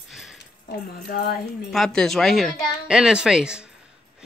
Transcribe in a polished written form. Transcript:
Oh my God, he made. Pop this right here. In his face.